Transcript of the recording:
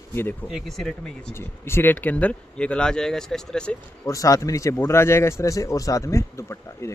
ये देखो एक इसी रेट में ये चीज। जी, इसी रेट के अंदर ये गला आ जाएगा इसका इस तरह से, और साथ में नीचे बॉर्डर आ जाएगा इस तरह से, और साथ में दुपट्टा। ये।